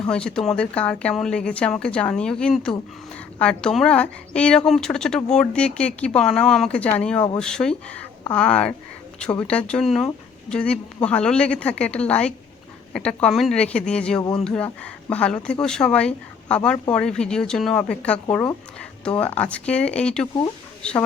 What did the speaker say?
হয়েছে, তোমাদের কার কেমন লেগেছে আমাকে জানিও কিন্তু। আর তোমরা এই রকম ছোটো ছোটো বোর্ড দিয়ে কে কী বানাও আমাকে জানিও অবশ্যই। আর ছবিটার জন্য যদি ভালো লেগে থাকে একটা লাইক, একটা কমেন্ট রেখে দিয়ে যেও বন্ধুরা। ভালো থেকো সবাই, আবার পরের ভিডিওর জন্য অপেক্ষা করো। তো আজকে এইটুকু সবাই।